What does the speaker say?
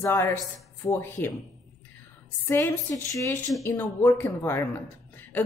Desires for him. Same situation in a work environment. A